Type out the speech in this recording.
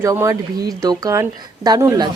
জমাট ভিড়, দোকান, দারুণ লাগে।